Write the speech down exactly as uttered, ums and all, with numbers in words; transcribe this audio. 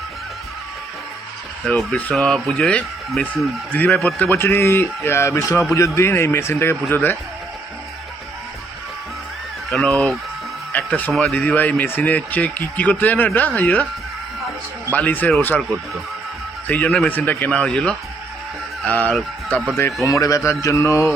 দেখো, বিশ্বকর্মা পুজোয় মেশিন দিদিভাই প্রত্যেক বছরই আহ, বিশ্বকর্মা পুজোর দিন এই মেশিনটাকে পুজো দেয়। কেন একটা সময় দিদিভাই মেশিনে হচ্ছে কি কি করতে জানো, এটা ইয়ে বালিশের ওসার করতো, সেই জন্য মেশিনটা কেনা হয়েছিল। আর তারপরে কোমরে ব্যথার জন্য।